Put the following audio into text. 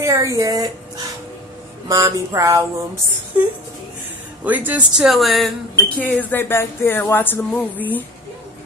Hair yet. Mommy problems. We just chilling. The kids, they back there watching the movie.